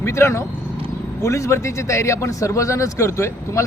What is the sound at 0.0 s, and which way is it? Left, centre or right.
A man's voice, left.